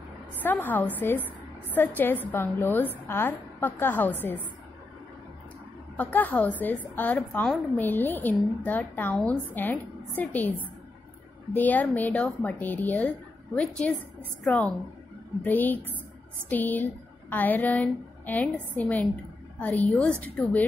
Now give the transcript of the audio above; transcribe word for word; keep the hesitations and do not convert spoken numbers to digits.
Some houses such as bungalows are pucca houses. Pucca houses are found mainly in the towns and cities. They are made of material which is strong. Bricks, steel, iron and cement are used to build.